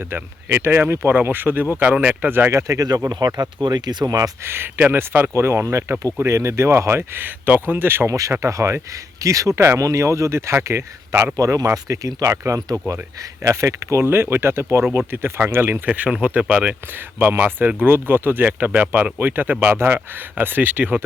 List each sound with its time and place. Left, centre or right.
0.0 s speech: right
2.3 s speech: right
2.6 s speech: right
3.1 s speech: right
4.0 s speech: right
4.4 s speech: right
8.0 s speech: right
11.3 s speech: right
14.0 s speech: right; by 16.7 s centre
17.2 s speech: right